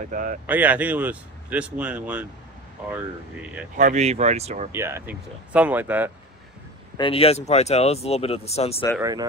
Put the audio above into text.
Like that. Oh yeah, I think it was this one, one Harvey. Harvey Variety Store. Yeah, I think so. Something like that. And you guys can probably tell it's a little bit of the sunset right now.